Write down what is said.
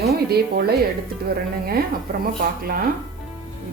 இதே போல் எடுத்துகிட்டு வரணுங்க. அப்புறமா பார்க்கலாம்.